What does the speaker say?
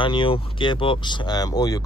Manual gearbox, all your